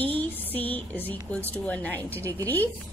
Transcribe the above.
EC is equals to a 90 degree.